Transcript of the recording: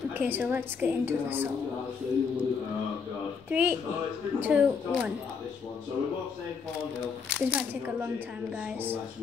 Okay, so let's get into the song. 3, 2, 1. This might take a long time, guys.